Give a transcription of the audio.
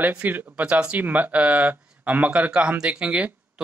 फिर 85 मकर का हम देखेंगे। तो।